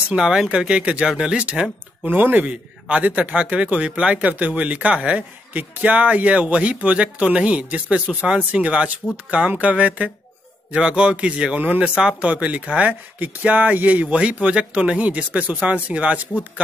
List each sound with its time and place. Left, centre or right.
0.1 s speech: centre
2.1 s speech: right
5.5 s speech: right
12.0 s speech: centre